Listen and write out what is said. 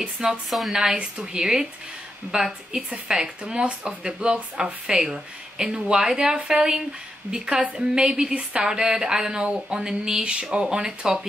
It's not so nice to hear it, but it's a fact. Most of the blogs are fail. And why they are failing? Because maybe they started, I don't know, on a niche or on a topic.